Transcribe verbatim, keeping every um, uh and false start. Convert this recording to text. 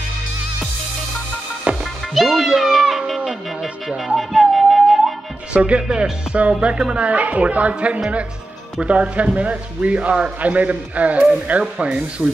Booyah! Nice job. So get this. So Beckham and I, with our ten minutes, with our ten minutes, we are, I made a, uh, an airplane, so we